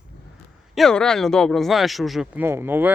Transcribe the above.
Ні, ну реально добре, знаєш, що вже, ну, нове.